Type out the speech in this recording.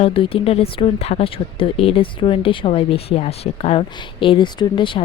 আরও 2-3টা রেস্টুরেন্ট থাকা সত্ত্বেও এই রেস্টুরেন্টে সবাই বেশি আসে, কারণ এই রেস্টুরেন্টের।